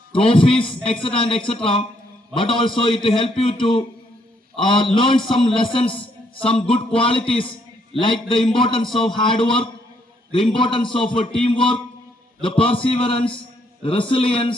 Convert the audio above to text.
Trophies, etc. and etc. But also it help you to learn some lessons, some good qualities like the importance of hard work, the importance of teamwork, the perseverance, resilience.